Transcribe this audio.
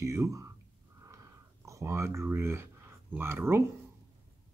Quadrilateral.